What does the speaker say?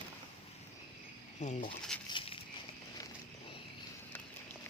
แม่นบ่